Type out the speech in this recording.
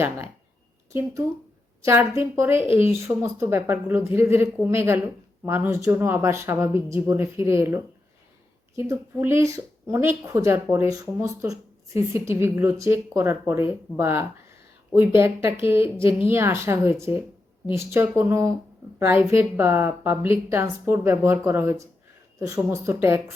জানায়। কিন্তু 4 দিন পরে এই সমস্ত ব্যাপারগুলো ধীরে ধীরে কমে গেল, মানুষজনও আবার স্বাভাবিক জীবনে ফিরে এলো। কিন্তু পুলিশ অনেক খোঁজার পরে, সমস্ত সিসিটিভিগুলো চেক করার পরে বা ওই ব্যাগটাকে যে নিয়ে আসা হয়েছে, নিশ্চয় কোনো প্রাইভেট বা পাবলিক ট্রান্সপোর্ট ব্যবহার করা হয়েছে, তো সমস্ত ট্যাক্স।